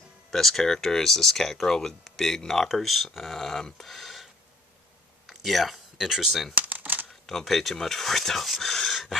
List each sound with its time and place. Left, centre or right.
0.3 s speech: centre
6.5 s shuffling cards: right
7.2 s speech: centre